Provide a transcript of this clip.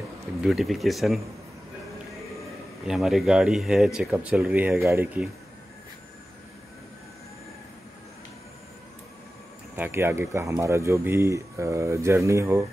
Beautification. ये हमारी गाड़ी है, चेकअप चल रही है गाड़ी की, ताकि आगे का हमारा जो भी जर्नी हो।